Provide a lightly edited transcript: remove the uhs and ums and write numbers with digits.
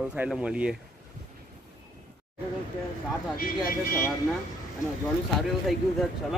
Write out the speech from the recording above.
થાય એટલે મળીએ. 7 વાગી ગયા છે સવારના અને અજવાળું સારું એવું થઈ ગયું છે. ચલો.